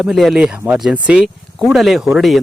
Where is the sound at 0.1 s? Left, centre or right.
Centre.